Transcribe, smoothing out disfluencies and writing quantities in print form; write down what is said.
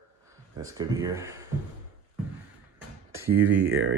This could be your TV area.